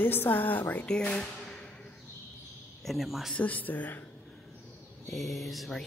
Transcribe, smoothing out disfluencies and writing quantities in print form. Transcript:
This side right there. And then my sister is right